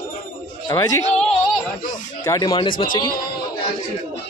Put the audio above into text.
भाई जी क्या डिमांड है इस बच्चे की?